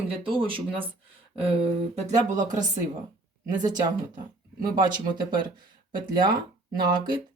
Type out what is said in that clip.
Для того, щоб у нас петля була красива, не затягнута. Ми бачимо тепер петля, накид.